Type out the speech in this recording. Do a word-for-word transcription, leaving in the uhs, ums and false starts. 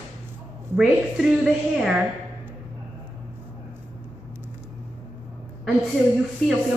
Rake through the hair until you feel, feel.